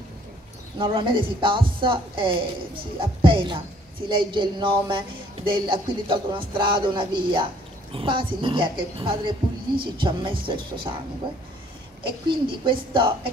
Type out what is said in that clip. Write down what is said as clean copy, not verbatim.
Normalmente si passa e appena si legge il nome a cui è tolta una strada, una via, qua significa che padre Puglisi ci ha messo il suo sangue e quindi questo.